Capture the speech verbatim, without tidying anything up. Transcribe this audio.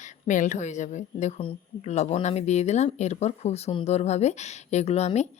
Melt হয়ে যাবে। দেখুন, লবণ আমি দিয়ে দিলাম। এরপর খুব সুন্দরভাবে এগুলো আমি।